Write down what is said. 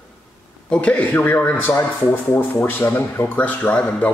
Okay, here we are inside 4447 Hillcrest Drive in Belle.